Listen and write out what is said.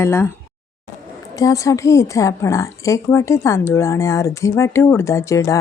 त्यासाठी इथे आपण एक वाटी तांदूळ आणि अर्धी वाटी उडदाची डाळ.